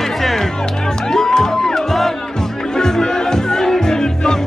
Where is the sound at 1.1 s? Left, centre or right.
Centre.